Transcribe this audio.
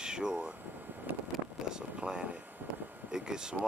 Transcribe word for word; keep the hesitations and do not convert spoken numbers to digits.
Sure, that's a planet. It gets smaller.